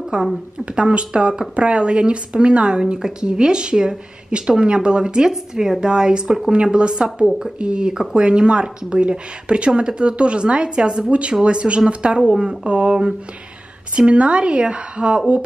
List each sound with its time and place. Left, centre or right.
0.1 s a woman's voice: right
6.5 s a woman's voice: right
13.9 s a woman's voice: right